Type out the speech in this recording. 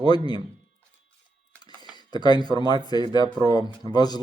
Сьогодні така інформація йде про важливі.